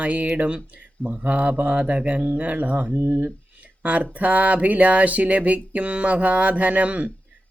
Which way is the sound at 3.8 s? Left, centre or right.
Right.